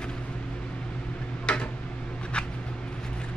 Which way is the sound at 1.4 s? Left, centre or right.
Left.